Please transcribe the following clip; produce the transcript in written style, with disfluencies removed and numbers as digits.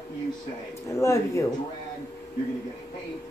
You say. I love you. Dragged, you're going to get hate.